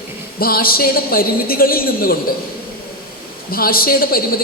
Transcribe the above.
ഭാഷയുടെ പരിമിതികളിൽ നിന്നുകൊണ്ട്, ഭാഷയുടെ പരിമിതി.